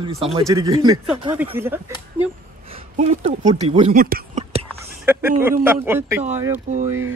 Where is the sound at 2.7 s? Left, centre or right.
Right.